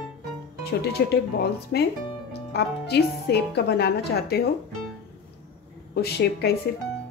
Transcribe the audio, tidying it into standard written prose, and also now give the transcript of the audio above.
छोटे छोटे बॉल्स में आप जिस शेप का बनाना चाहते हो उस शेप का इसे।